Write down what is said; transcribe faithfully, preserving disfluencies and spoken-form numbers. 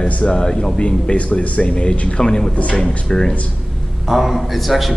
Uh, you know, being basically the same age and coming in with the same experience? Um, it's actually.